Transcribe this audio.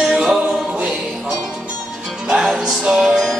Their own way home by the stars.